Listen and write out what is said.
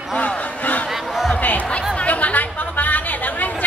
OK ខ្ញុំអត់អាចបោះបានទេដឹងទេ។